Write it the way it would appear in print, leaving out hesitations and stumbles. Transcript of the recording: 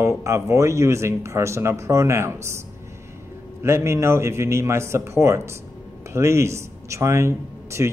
Avoid using personal pronouns. Let me know if you need my support. Please try to